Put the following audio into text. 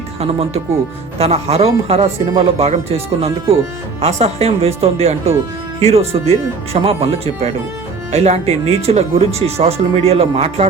హనుమంతుకు తన హరోం హర సినిమాలో భాగం చేసుకున్నందుకు అసహ్యం వేస్తోంది అంటూ హీరో సుధీర్ క్షమాపణలు చెప్పాడు. ఇలాంటి నీచుల గురించి సోషల్ మీడియాలో.